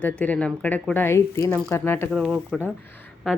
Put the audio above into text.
ಪದ್ಧತಿ ರೀ. ನಮ್ಮ ಕಡೆ ಕೂಡ ಐತಿ, ನಮ್ಮ ಕರ್ನಾಟಕದೊಳಗೆ ಕೂಡ.